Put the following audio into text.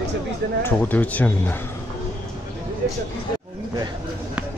གྲོད་ཁོག་དེ་བ་ཆེ་མིན་ན།